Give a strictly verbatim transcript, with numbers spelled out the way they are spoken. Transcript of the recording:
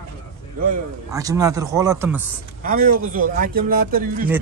Yo'q, yo'q, yo'q. Akkumulyator holatimiz. Hamma yo'g'i zo'r. Akkumulyator yurish.